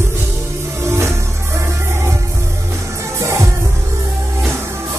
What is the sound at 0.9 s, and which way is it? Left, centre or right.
Music, right.